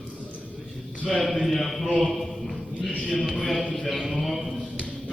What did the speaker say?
Звернення про включення до порядку денного.